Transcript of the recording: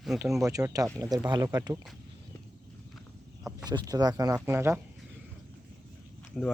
নতুন বছরটা আপনাদের ভালো কাটুক, সুস্থ থাকুন আপনারা। দোয়া।